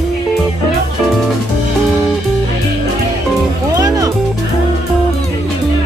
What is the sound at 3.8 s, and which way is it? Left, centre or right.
Music, centre.